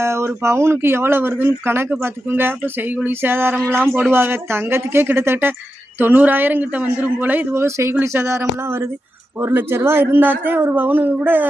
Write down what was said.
ஒரு பவுனுக்கு எவ்வளோ வருதுன்னு கணக்கு பார்த்துக்கோங்க. அப்போ செய்கூலி சேதாரம்லாம் போடுவாங்க. தங்கத்துக்கே கிட்டத்தட்ட 90,000 கிட்ட வந்துடும் போல். இது போக செய்கூலி சேதாரம்லாம் வருது. 1 லட்ச ரூபா இருந்தாத்தே ஒரு பவுனு கூட.